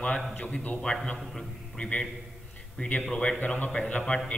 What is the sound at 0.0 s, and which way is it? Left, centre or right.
Speech, left.